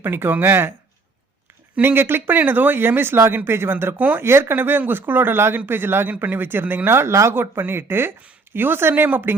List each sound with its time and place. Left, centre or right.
0.0 s speech: right
1.8 s speech: right